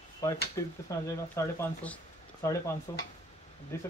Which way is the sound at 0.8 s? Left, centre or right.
Centre.